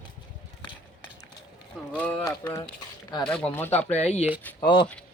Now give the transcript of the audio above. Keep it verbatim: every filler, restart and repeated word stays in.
હવે આપણે હારા ગામમાં તો આપણે આવીએ. હો.